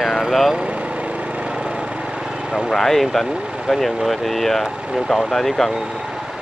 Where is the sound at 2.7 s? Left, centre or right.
Centre.